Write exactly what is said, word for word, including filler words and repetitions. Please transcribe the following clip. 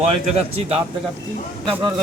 বয়স দেখাচ্ছি, দাঁত দেখাচ্ছি আপনার।